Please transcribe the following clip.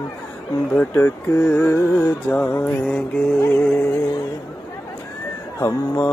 भटक जाएंगे। हम।